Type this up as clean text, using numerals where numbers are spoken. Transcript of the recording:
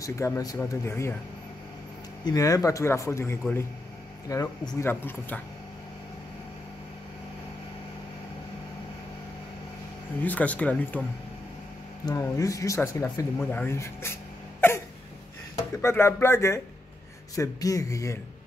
Ce gamin sera en train de rire. Il n'a même pas trouvé la force de rigoler. Il allait ouvrir la bouche comme ça. Jusqu'à ce que la nuit tombe. Non, jusqu'à ce que la fin du monde arrive. C'est pas de la blague, hein. C'est bien réel.